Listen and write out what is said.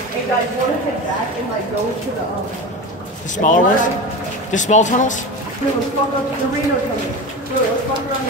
Hey guys, want to head back and like go to the smaller ones? The small tunnels? No, let's fuck up the Reno tunnels. No, let's fuck around.